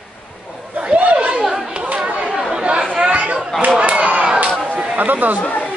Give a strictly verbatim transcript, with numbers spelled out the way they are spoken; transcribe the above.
Ma tanto.